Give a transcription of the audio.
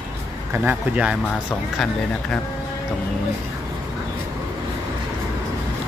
คณะคุณยายมา2 คันเลยนะครับ ตรงนี้